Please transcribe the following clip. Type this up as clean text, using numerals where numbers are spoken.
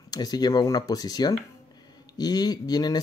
Este lleva una posición y vienen.